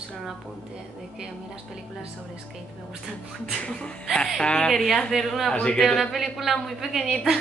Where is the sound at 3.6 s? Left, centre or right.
Left.